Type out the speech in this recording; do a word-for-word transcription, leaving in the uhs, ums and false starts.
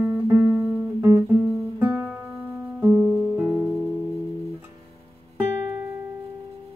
(no speech)